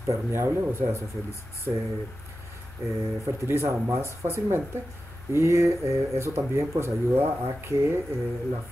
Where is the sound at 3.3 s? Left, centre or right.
Right.